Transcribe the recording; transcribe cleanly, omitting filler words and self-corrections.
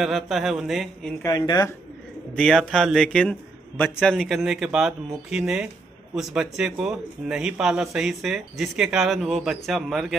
रहता है उन्हें इनका अंडा दिया था, लेकिन बच्चा निकलने के बाद मुखी ने उस बच्चे को नहीं पाला सही से, जिसके कारण वो बच्चा मर गया।